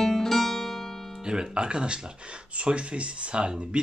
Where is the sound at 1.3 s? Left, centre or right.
Right.